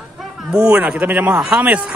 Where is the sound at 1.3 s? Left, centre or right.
Centre.